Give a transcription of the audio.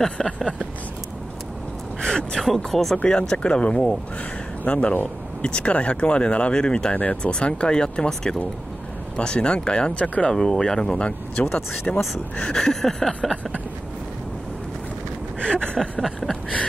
超高速やんちゃクラブも、なんだろう、1から100まで並べるみたいなやつを3回やってますけど、わしなんかやんちゃクラブをやるの上達してます？